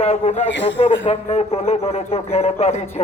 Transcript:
গুনাহ চোখের সামনে তুলে ধরে চোখের পানি।